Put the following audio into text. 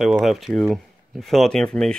I will have to fill out the information.